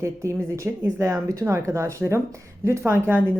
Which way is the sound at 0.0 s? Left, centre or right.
Right.